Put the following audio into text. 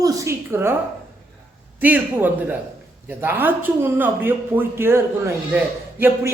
சீக்கிரம் தீர்ப்பு வந்துடாது. ஏதாச்சும் ஒன்று அப்படியே போயிட்டே இருக்கணும். வைங்களேன். எப்படி?